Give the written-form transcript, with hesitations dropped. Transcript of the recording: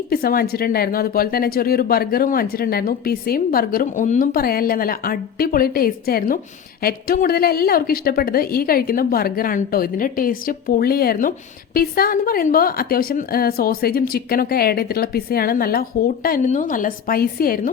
Pizza വാങ്ങിച്ചിട്ടുണ്ടായിരുന്നു. അതുപോലെ തന്നെ ചെറിയൊരു ബർഗറും വാങ്ങിച്ചിട്ടുണ്ടായിരുന്നു. പിസ്സയും ബർഗറും ഒന്നും പറയാനില്ല, നല്ല അടിപൊളി ടേസ്റ്റ് ആയിരുന്നു. ഏറ്റവും കൂടുതൽ എല്ലാവർക്കും ഇഷ്ടപ്പെട്ടത് ഈ കഴിക്കുന്ന ബർഗറാണ് കേട്ടോ. ഇതിന്റെ ടേസ്റ്റ് പൊള്ളിയായിരുന്നു. പിസ്സ എന്ന് പറയുമ്പോൾ അത്യാവശ്യം സോസേജും ചിക്കനൊക്കെ ആഡ് ചെയ്തിട്ടുള്ള പിസ്സയാണ്. നല്ല ഹോട്ടായിരുന്നു, നല്ല സ്പൈസി ആയിരുന്നു.